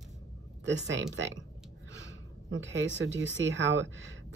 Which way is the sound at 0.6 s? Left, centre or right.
Right.